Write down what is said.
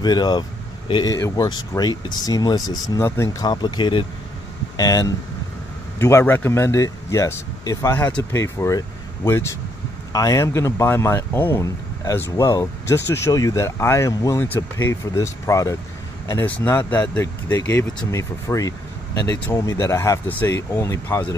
It works great. It's seamless. It's nothing complicated. And do I recommend it? Yes. If I had to pay for it, which I am going to buy my own as well, just to show you that I am willing to pay for this product. And it's not that they gave it to me for free and they told me that I have to say only positive.